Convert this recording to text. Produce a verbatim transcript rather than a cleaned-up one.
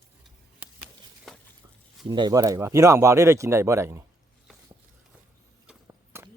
กินได้บ่ได้วะพี่น้องบอกได้เลยกินได้บ่ได้นี่